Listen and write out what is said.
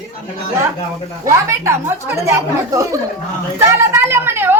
वा बेटा, मौज कर द्या आपने तो. चालत आल्या म्हणे हो.